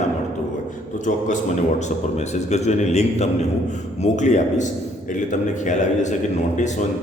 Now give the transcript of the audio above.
મળતો હોય તો ચોક્કસ મને વોટ્સઅપ પર મેસેજ કરજો, એની લિંક તમને હું મોકલી આપીશ, એટલે તમને ખ્યાલ આવી જશે કે નોટિસ 1.